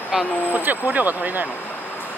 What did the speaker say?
こっちは香料が足りないの？